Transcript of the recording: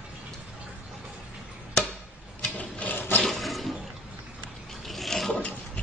(no speech)